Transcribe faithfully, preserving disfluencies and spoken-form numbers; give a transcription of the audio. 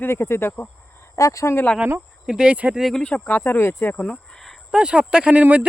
রেখেছে দেখো, একসঙ্গে লাগানো, কিন্তু এই সাইডের এগুলি সব কাঁচা রয়েছে এখনও। তো সপ্তাহখানির মধ্যে।